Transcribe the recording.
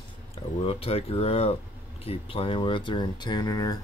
I will take her out, keep playing with her and tuning her.